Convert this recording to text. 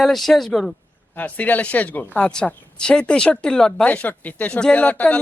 শেষ গরু। হ্যাঁ, সিরিয়ালের শেষ গরু। আচ্ছা, সেই 63 লট ভাই। 63 যে লটটা।